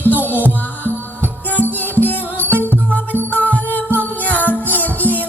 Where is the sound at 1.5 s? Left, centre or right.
Left.